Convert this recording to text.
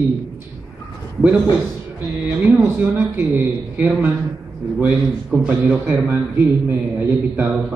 Bueno, pues a mí me emociona que Germán, el buen compañero Germán Gil, me haya invitado.